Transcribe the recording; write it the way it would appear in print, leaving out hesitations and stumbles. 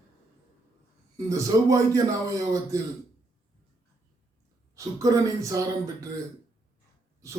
இந்த சௌபாக்கிய நாம யோகத்தில் சுக்கிரனின் சாரம் பெற்று.